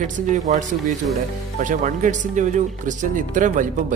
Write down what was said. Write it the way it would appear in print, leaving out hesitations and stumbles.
ഹെഡ്സിന്റെ ഒരു ക്വാർട്സ് ഉപയോഗിച്ചുകൂടെ? പക്ഷേ 1 ഹെഡ്സിന്റെ ഒരു ക്രിസ്റ്റലിന് ഇത്രയും വലിപ്പം.